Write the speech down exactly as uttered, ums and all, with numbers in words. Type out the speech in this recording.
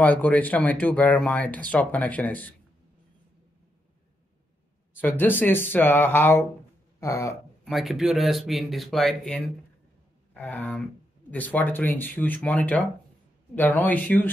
I'll go to H D M I two where my desktop connection is. So this is uh, how uh, my computer has been displayed in um, this forty-three inch huge monitor. There are no issues.